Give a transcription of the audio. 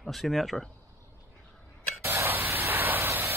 I'll see you in the outro.